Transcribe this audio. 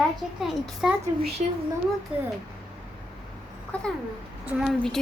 Gerçekten 2 saattir bir şey bulamadım. Bu kadar mı? O zaman video.